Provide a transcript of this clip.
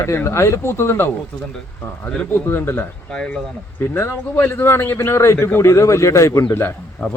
അതിൽ പൂത്തതുണ്ടാവും. പൂത്തതുണ്ട്. അതിൽ പൂത്തതുണ്ടല്ലേ? കായുള്ളതാണ്. പിന്നെ നമുക്ക് വലുത് വേണമെങ്കിൽ പിന്നെ റേറ്റ് കൂടിയത് വലിയ ടൈപ്പ് ഉണ്ടല്ലേ? അപ്പൊ.